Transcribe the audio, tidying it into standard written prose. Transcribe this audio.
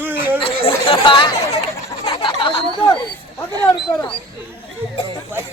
16 பேரா?